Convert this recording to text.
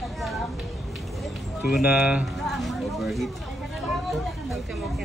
Tuna. Overheat.